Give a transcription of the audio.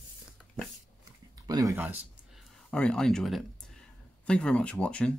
But anyway, guys, I enjoyed it. Thank you very much for watching.